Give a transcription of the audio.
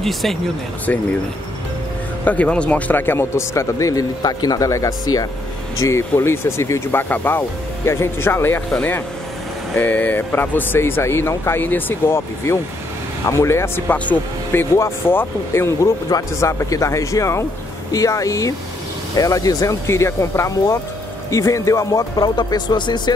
De 6 mil nela. 6 mil, né? Então aqui, vamos mostrar aqui a motocicleta dele. Ele tá aqui na delegacia de Polícia Civil de Bacabal. E a gente já alerta, né? Pra vocês aí não cair nesse golpe, viu? A mulher se passou, pegou a foto em um grupo de WhatsApp aqui da região. E aí, ela dizendo que iria comprar a moto e vendeu a moto para outra pessoa sem ser